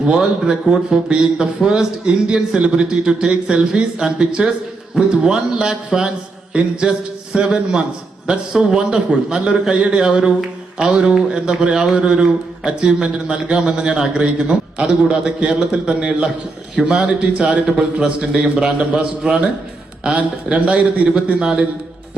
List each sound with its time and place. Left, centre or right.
0.0 s a man's voice: right
5.5 s a man's voice: centre
6.5 s a man's voice: right
7.3 s a man's voice: centre
17.7 s speech: centre
18.3 s a man's voice: right
19.2 s speech: centre
20.1 s a man's voice: right
21.4 s a man's voice: right